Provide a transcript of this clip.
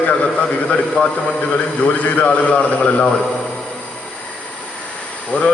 അകത്ത് വിവിധ ഡിപ്പാർട്ട്മെന്റുകളിൽ ജോലി ചെയ്ത ആളുകളാണ് നിങ്ങളെല്ലാവരും. ഓരോ.